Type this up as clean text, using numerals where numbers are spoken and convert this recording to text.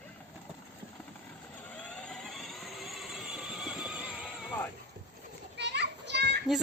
Nie.